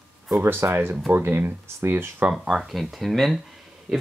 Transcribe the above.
Oversized board game sleeves from Arcanetinman. If